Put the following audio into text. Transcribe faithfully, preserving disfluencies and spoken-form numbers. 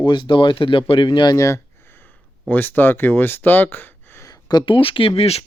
Ось давайте для порівняння. Ось так і ось так. Катушки більш.